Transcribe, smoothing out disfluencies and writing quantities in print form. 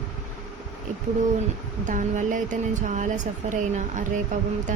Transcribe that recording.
ఇప్పుడు దానివల్ల అయితే నేను చాలా సఫర్ అయినా. అరే పాపం.